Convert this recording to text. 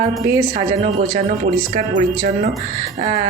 বেশ সাজানো গোছানো, পরিষ্কার পরিচ্ছন্ন।